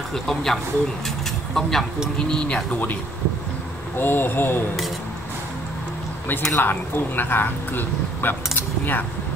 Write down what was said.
คือต้มยำกุ้ง ต้มยำกุ้งที่นี่เนี่ยดูดิ โอ้โห ไม่ใช่หลานกุ้งนะคะ คือแบบเนี่ย